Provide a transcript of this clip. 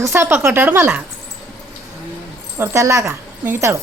సప్ప కొట్టాడు మళ్ళా. కొడతలాగా మిగతాడు.